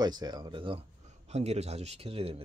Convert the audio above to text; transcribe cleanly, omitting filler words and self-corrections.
있어요. 그래서 환기를 자주 시켜줘야 됩니다.